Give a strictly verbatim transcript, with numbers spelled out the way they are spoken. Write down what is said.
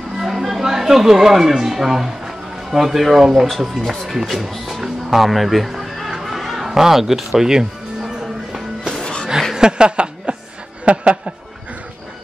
这个外面啊，but there are lots of mosquitoes. Ah, maybe. Ah, good for you.